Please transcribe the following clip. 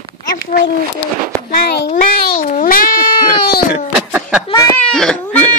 Mine, mine, mine, mine, mine.